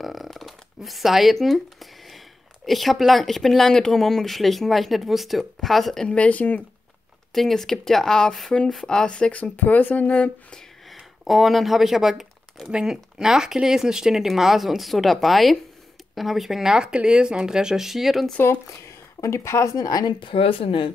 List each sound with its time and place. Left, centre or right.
0.0 s speech: centre
6.0 s speech: left
7.3 s speech: centre; by 10.3 s left
11.2 s speech: centre
18.9 s a sound: left